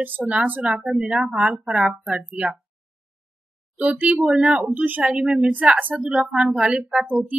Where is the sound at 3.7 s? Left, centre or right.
Right.